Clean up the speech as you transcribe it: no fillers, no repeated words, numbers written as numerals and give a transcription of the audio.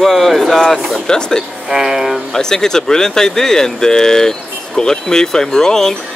Well as us. Fantastic. And I think it's a brilliant idea, and correct me if I'm wrong,